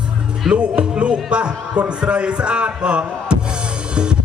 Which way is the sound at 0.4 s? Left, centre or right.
Centre.